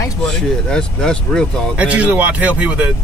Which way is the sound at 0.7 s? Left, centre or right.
Centre.